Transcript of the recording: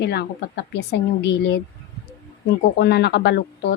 Kailangan ko patapyasan yung gilid. Yung kuko na nakabaluktot.